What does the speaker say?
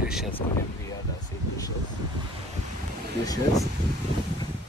De chèz kote m ye a la, se de chèz. De chèz.